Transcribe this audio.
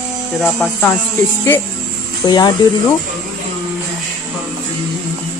Kita dah pasang sikit-sikit apa yang ada dulu.